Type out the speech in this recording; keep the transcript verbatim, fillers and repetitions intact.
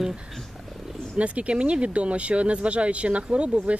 Наскільки мені відомо, що, незважаючи на хворобу, ви